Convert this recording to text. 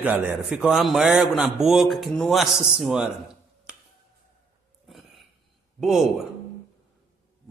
Galera, fica um amargo na boca que, nossa senhora. Boa.